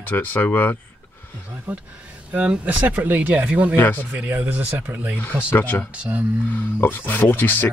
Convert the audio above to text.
To it, so. iPod. A separate lead, yeah. If you want the iPod video, there's a separate lead. Costs about 46.